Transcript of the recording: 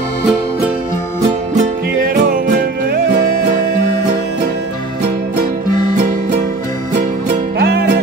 Quiero beber.